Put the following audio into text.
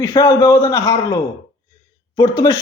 বিশাল ব্যবধানে হারলো। প্রথমে।